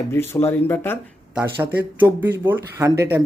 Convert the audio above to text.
Hybrid solar inverter, তার সাথে 24 volt 100।